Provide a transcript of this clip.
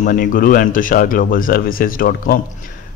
Money Guru and TusharGlobalServices.com.